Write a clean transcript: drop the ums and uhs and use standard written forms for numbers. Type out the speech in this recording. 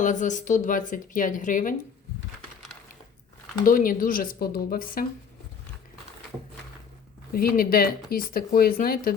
За 125 гривень. Доні дуже сподобався. Він іде із такої, знаєте,